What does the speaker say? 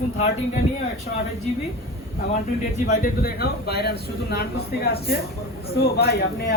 13টা নিয়ে 128 GB, 128 GB. বাইরে একটু দেখাও, বাইরে শুধু নারায়ণগঞ্জ থেকে আসছে। তো ভাই, আপনি